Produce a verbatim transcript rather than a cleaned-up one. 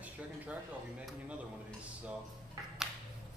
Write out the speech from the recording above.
Chicken tractor, I'll be making another one of these, so.